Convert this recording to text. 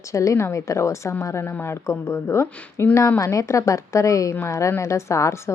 ಅಲ್ಲಿ ನಾವು ಈ ಥರ ಹೊಸ ಮಾರನ ಮಾಡ್ಕೊಬೋದು. ಇನ್ನು ಮನೆ ಹತ್ರ ಬರ್ತಾರೆ ಈ ಮರನೆಲ್ಲ ಸಾರಿಸೋ.